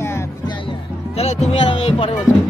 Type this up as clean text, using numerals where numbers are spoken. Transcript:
চলো তুমি আর আমি এই পরের বছর।